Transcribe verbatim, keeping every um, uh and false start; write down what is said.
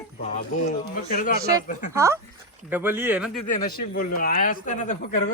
बाबो. मग खरंच वाटलं. हा. डबल ई आहे ना तिथे, नशीब बोललो. आय असताना तर मग खरं.